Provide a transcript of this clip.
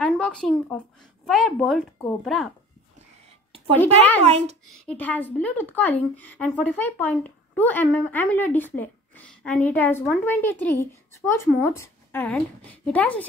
Unboxing of Fire-Boltt Cobra. 45 It has Bluetooth calling and 45.2 mm AMOLED display, and it has 123 sports modes, and it has a